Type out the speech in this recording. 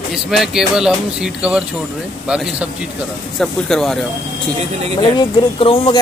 इसमें केवल हम सीट कवर छोड़ रहे हैं, बाकी सब चीज करा रहे हैं। सब कुछ करवा रहे हो आप, ठीक है। मतलब ये क्रोम वगैरह।